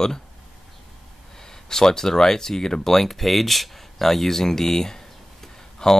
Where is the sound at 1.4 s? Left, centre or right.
Centre.